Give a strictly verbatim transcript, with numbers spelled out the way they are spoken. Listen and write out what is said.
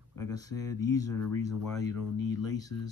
Like I said, these are the reason why you don't need laces.